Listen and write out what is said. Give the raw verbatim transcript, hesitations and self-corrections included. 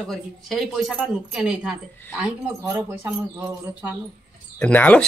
କରିକି ସେଇ ପଇସାଟା ନୁକେ ନେଇଥାନ୍ତେ। କାହିଁକି ମୋ ଘର ପଇସା, ମୋ ଘର ଛୁଆ ନୁ। ନାଲୋ।